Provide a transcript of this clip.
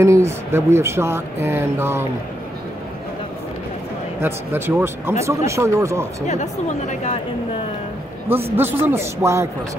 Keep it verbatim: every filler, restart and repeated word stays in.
Minis that we have shot, and um, that's, that's that's, that's yours. I'm still going to show yours off. So yeah, that's the one that I got in the. This, this was in the swag for us.